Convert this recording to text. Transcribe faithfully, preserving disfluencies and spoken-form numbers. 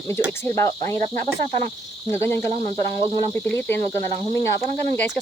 Medyo exhale ba, mahirap nga. Basta parang ganyan ka lang nun, parang wag mo lang pipilitin, wag ka na lang huminga. Parang ganun, guys.